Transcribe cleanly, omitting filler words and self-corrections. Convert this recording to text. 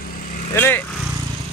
Ele.